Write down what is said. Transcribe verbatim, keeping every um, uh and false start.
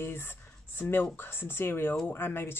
Is some milk, some cereal, and maybe